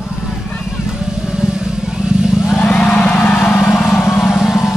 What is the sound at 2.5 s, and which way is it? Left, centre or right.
Vehicle, left.